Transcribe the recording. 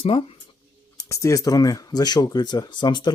З цієї сторони защолкується сам.